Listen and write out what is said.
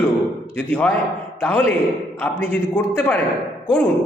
যদি হয় তাহলে আপনি যদি করতে পারেন করুন।